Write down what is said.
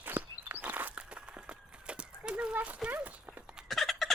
Kan du være snart?